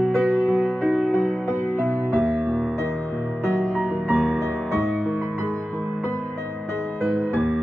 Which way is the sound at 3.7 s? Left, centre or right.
Centre.